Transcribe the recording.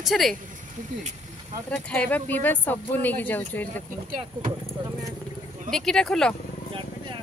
ପଛରେ ପୁରା ଖାଇବା ପିଇବା ସବୁ ନେଇକି ଯାଉଛୁ। ଏଇଠି ଦେଖନ୍ତୁ, ଡିକିଟା ଖୋଲ।